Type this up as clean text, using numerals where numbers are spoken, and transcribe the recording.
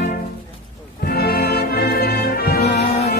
(no speech)